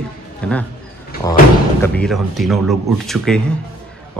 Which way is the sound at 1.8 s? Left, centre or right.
Centre.